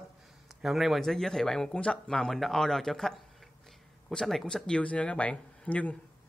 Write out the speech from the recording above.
Thì hôm nay mình sẽ giới thiệu bạn một cuốn sách mà mình đã order cho khách. Cuốn sách này cuốn sách used nha các bạn, nhưng